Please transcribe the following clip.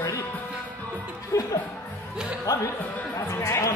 Already. That's great.